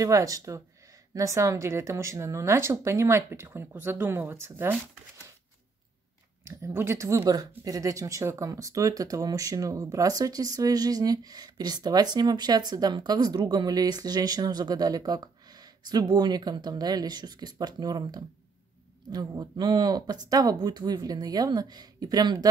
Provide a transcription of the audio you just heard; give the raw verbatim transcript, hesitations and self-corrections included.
Что на самом деле это мужчина, но начал понимать потихоньку, задумываться, да. Будет выбор перед этим человеком, стоит этого мужчину выбрасывать из своей жизни, переставать с ним общаться, там, как с другом, или если женщину загадали, как с любовником, там, да, или еще с, с партнером, там. Вот. Но подстава будет выявлена явно, и прям